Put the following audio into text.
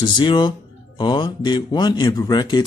to 0, or the one in bracket.